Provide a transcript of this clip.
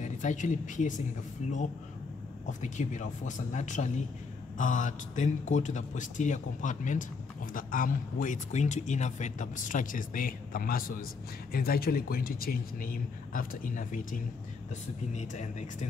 It's actually piercing the floor of the cubital fossa laterally, to then go to the posterior compartment of the arm, where it's going to innervate the structures there, the muscles, and it's actually going to change name after innervating the supinator and the extensor.